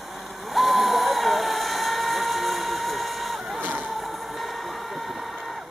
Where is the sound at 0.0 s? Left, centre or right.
Centre.